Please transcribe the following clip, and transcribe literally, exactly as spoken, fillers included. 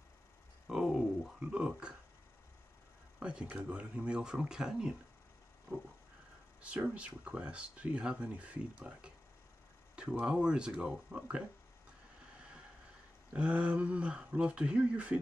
Oh, look. I think I got an email from Canyon. Oh, service request. Do you have any feedback? Two hours ago. Okay. Um, love to hear your feedback.